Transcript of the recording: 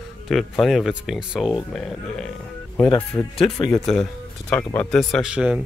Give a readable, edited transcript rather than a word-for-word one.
Dude, plenty of it's being sold, man. Dang. Wait, I did forget to talk about this section.